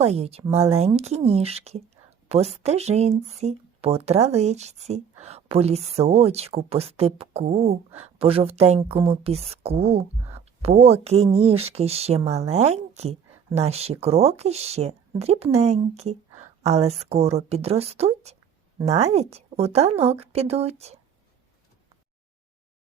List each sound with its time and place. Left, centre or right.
0.0 s speech: right